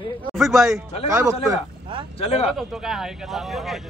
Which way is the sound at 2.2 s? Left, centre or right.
Left.